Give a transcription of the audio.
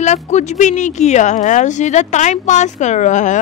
कुछ भी नहीं किया है, सीधा टाइम पास कर रहा है।